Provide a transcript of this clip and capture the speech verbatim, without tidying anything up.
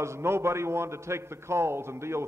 Nobody wanted to take the calls and deal with